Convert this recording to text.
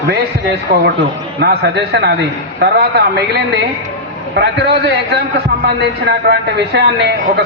Waste చేసుకోకూడదు. నా suggestion అది. తర్వాత మిగిలింది ప్రతిరోజు ఎగ్జామ్కు సంబంధించినటువంటి విషయాన్ని ఒక